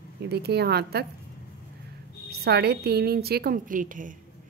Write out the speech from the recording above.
ये देखिए यहाँ तक 3.5 इंच ये कंप्लीट है।